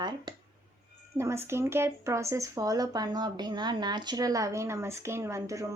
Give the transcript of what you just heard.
நம்ம skin care process follow பண்ணோம் அப்படின்னா நேச்சுரலாகவே நம்ம ஸ்கின் வந்து ரொம்ப